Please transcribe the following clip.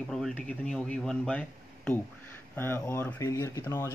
Probability कितनी होगी, 1/2, और फेलियर कितना हो।